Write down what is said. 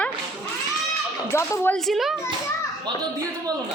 যত বলছিল। কত দিয়েছো বলো না।